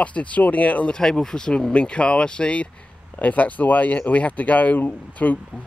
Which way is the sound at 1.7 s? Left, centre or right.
Left.